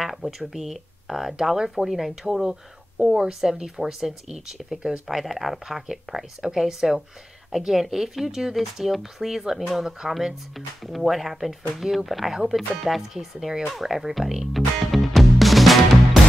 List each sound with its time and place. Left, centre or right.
0.0 s speech: centre
13.7 s music: centre